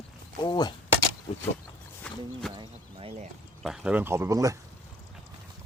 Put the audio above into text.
โอ้ยอุ้ยสด หนึ่งหมายครับหมายแรก ไปเบิ่งเขาไปเบิ่งเลย